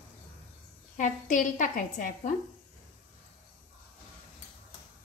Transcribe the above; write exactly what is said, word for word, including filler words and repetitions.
ह्यात तेल टाकायचं आहे आपण.